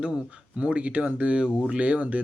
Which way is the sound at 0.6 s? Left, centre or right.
Right.